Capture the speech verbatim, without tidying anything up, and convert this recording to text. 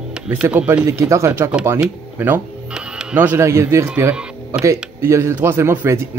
Mais c'est compagnie de Kita quand compagnie, mais non. Non, je n'ai rien de respirer. Ok, il y a le trois seulement Freddy.